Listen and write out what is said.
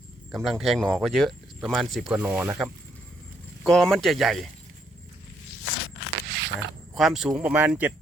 กำลังแทงหน่อก็เยอะประมาณ10กว่าหน่อนะครับ กอมันจะใหญ่ นะความสูงประมาณ